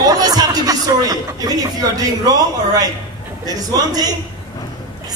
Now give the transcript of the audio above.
Always have to be sorry, even if you are doing wrong or right. That is one thing.